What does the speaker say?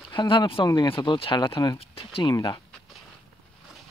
한산읍성 등에서도 잘 나타나는 특징입니다.